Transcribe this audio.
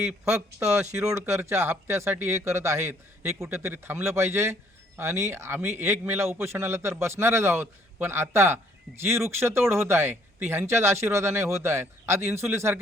फक्त शिरोडकरच्या हप्त्यासाठी हे करत आहेत, हे कुठेतरी थांबलं पाहिजे. आणि आम्ही 1 मेला उपोषणाला तर बसणारच आहोत, पण आता जी वृक्षतोड होत आहे ती ह्यांच्याच आशीर्वादाने होत आहे. आज इन्सुलीसारख्या.